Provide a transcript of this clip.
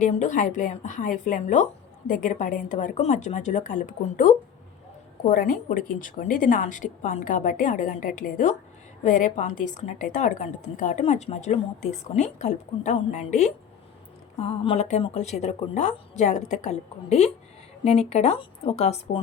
Medium to high ఫ్లేమ్లో దగ్గర పడేంత వరకు మధ్య మధ్యలో కలుపుకుంటూ కూరని ఉడికించుకోండి. ఇది non stick pan కాబట్టి అడుగంటట్లేదు. వేరే పాన్ తీసుకున్నట్టయితే అడుగంటుతుంది కాబట్టి మధ్య మధ్యలో మూత తీసుకొని కలుపుకుంటూ ఉండండి. ములక్కాయ ముక్కలు చెదరకుండా జాగ్రత్తగా కలుపుకోండి. నేను ఇక్కడ ఒక స్పూన్.